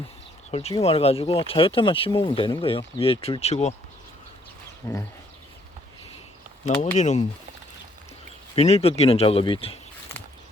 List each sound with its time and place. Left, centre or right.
0.5 s speech: left
4.8 s speech: centre
6.7 s speech: left
8.5 s speech: left